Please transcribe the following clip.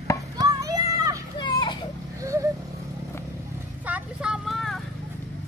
Kok ya? 1 sama.